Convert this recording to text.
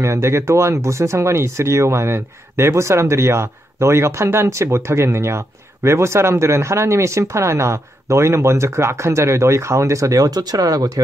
내게 또한 무슨 상관이 있으리요마는 내부 사람들이야 너희가 판단치 못하겠느냐. 외부 사람들은 하나님이 심판하나 너희는 먼저 그 악한 자를 너희 가운데서 내어 쫓으라라고 되어.